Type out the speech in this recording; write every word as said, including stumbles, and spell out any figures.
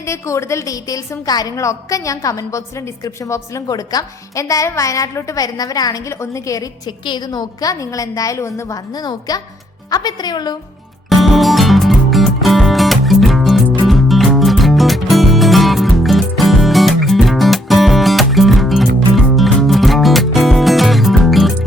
ഇതിന്റെ കൂടുതൽ ഡീറ്റെയിൽസും കാര്യങ്ങളൊക്കെ ഞാൻ കമന്റ് ബോക്സിലും ഡിസ്ക്രിപ്ഷൻ ബോക്സിലും കൊടുക്കാം. എന്തായാലും വയനാട്ടിലോട്ട് വരുന്നവരാണെങ്കിൽ ഒന്ന് കയറി ചെക്ക് ചെയ്ത് നോക്കുക. നിങ്ങൾ എന്തായാലും ഒന്ന് വന്ന് നോക്കുക. അപ്പൊ ഇത്രയേ ഉള്ളൂ.